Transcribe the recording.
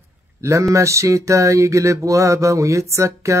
لما الشتاء يقلب وابا ويتسكى.